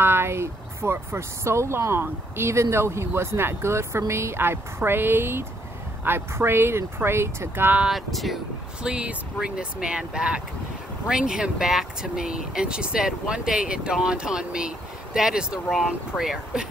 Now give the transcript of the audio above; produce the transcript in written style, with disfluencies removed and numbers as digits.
For so long, even though he was not good for me, I prayed and prayed to God to please bring this man back, bring him back to me. And she said, one day it dawned on me, that is the wrong prayer.